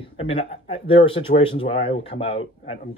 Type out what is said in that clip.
I mean, there are situations where I will come out, and I'm